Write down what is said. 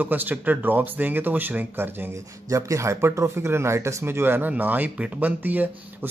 Constrictor drops देंगे तो वो श्रिंक कर जाएंगे। जबकि हाइपरट्रोफिक रिनाइटिस में जो है ना, ना ही पिट बनती है।